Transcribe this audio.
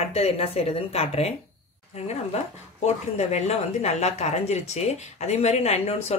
அடுத்தது என்ன செய்கிறதுன்னு காட்டுறேன். நம்ம போட்டிருந்த வெல்லம் வந்து நல்லா கரைஞ்சிருச்சு. அதே மாதிரி நான் இன்னொன்று சொல்ல